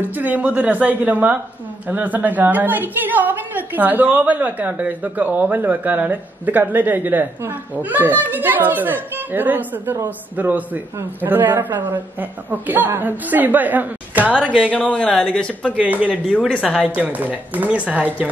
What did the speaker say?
പൊരിച്ച് കഴിയുമ്പോ ഇത് രസമായിരിക്കില്ലമ്മ, നല്ല രസമുണ്ട് കാണാൻ. ഇത് ഓവനിൽ വെക്കാനാട്ടോ, ഇതൊക്കെ ഓവനിൽ വെക്കാനാണ്. ഇത് കട്ട്ലേറ്റ് ആയിരിക്കും. ഓക്കെ, ഇത് റോസ്, ഇത് റോസ്. വേറെ flower. Okay, by. Car കേൾക്കണോന്ന് ഇങ്ങനെ ആലോചിക്കും. പക്ഷെ ഇപ്പൊ കേൾക്കില്ല, ഡ്യൂട്ടി സഹായിക്കാൻ പറ്റൂല, ഇമ്മി സഹായിക്കാൻ.